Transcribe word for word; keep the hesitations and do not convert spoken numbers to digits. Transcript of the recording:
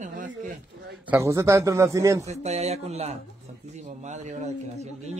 Nomás que San José está dentro del nacimiento. José está allá con la Santísima Madre ahora de que nació el niño.